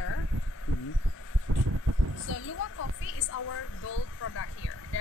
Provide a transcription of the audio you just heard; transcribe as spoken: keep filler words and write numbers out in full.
Mm-hmm. So Luwak coffee is our gold product here.